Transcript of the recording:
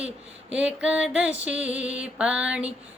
एकादशी पाणी.